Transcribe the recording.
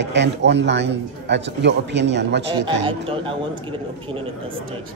And online, your opinion, what do you think? I won't give an opinion at this stage.